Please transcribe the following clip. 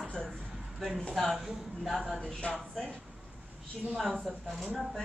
Astăzi vernisajul, în data de 6 și numai o săptămână.